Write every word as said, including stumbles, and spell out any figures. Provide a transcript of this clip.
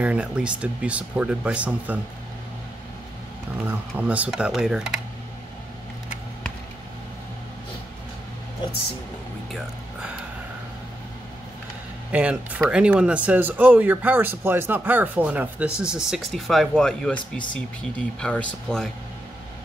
And at least it'd be supported by something. I don't know, I'll mess with that later. Let's see what we got. And for anyone that says, oh, your power supply is not powerful enough, this is a sixty-five watt U S B C P D power supply.